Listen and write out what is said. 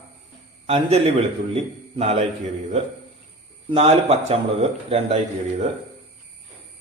5 അല്ലി വെളുത്തുള്ളി നാലായി കീറിയത്, 4 പച്ചമുളക് രണ്ടായി കീറിയത്.